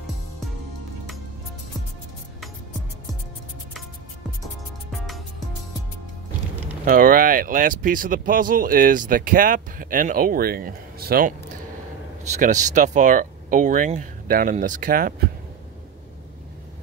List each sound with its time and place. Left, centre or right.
4.9 s music: centre
6.8 s speech: right